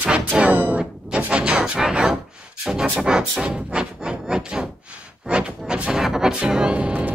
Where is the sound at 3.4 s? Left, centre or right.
Centre.